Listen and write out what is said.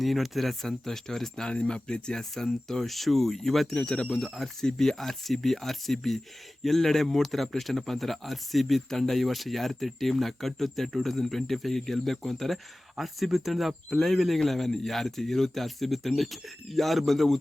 ನೀವು ನೋಡ್ತೀರಾ ಸಂತೋಷ್ ಸ್ಟೋರೀಸ್, ನಾನು ನಿಮ್ಮ ಪ್ರೀತಿಯ ಸಂತೋಷು. ಇವತ್ತಿನ ವಿಚಾರ ಬಂದು RCB, RCB, RCB. ಎಲ್ಲೆಡೆ ಮೂರು ಥರ ಪ್ರಶ್ನೆ ಏನಪ್ಪ ಅಂತಾರೆ, RCB ತಂಡ ಈ ವರ್ಷ ಯಾವ ರೀತಿ ಟೀಮ್ನ ಕಟ್ಟುತ್ತೆ, 2025ಗೆ ಗೆಲ್ಲಬೇಕು ಅಂತಾರೆ. RCB ತಂಡದ ಪ್ಲೇಯಿಂಗ್ 11 ಯಾವ ರೀತಿ ಇರುತ್ತೆ, RCB ತಂಡಕ್ಕೆ ಯಾರು ಬಂದರೆ.